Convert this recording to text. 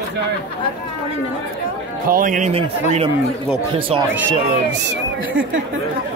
20 minutes ago? Calling anything freedom will piss off shitligs.